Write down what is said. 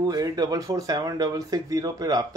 8447660 पे राब्ता।